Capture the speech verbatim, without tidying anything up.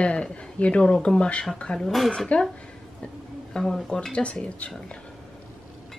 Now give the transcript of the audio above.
የዶሮ ግማሽ አካሉ ነው። እዚህ ጋር አሁን ቆርጬ አሳያችኋለሁ።